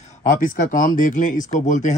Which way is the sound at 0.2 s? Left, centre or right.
Left.